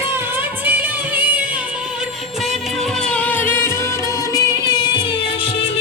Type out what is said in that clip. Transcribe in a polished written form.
ছিল আমার ব্যথার রোদনে। আসিলি।